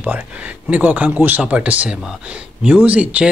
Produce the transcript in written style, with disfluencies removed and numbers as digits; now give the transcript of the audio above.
ပါတယ်။နှစ်ကောခန်း9စာပိုက်10မှာမျိုးစေ့ကျဲ။